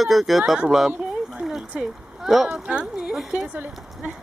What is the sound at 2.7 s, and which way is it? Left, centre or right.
Speech, centre.